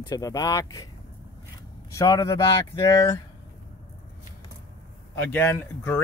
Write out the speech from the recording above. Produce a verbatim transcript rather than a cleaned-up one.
To the back. Shot of the back there. Again, great.